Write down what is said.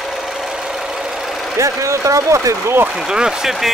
5 минут работает, глохнет, уже все.